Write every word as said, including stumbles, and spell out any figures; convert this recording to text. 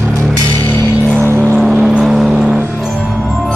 (no speech)